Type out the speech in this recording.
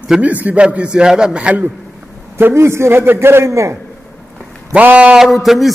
Tamyiiskii baabkiisii haadaa maxalu tamyiiskiin hadda gelaynaa. Baabu tamyiis.